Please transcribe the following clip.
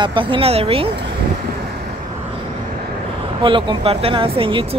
Página de Ring o lo comparten en YouTube.